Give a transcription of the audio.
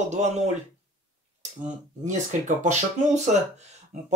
2-0. Несколько пошатнулся.